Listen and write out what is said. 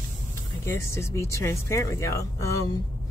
I guess just be transparent with y'all.